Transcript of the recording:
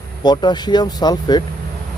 Potassium sulphate.